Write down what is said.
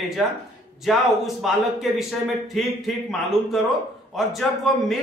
भेजा, जाओ उस बालक के विषय में ठीक ठीक मालूम करो और जब वह मिल।